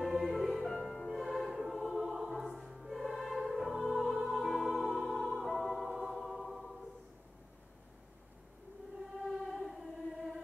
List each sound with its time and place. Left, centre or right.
0.0 s music: centre
9.5 s singing: centre